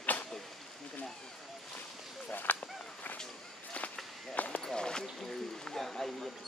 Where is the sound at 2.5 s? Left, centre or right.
Left.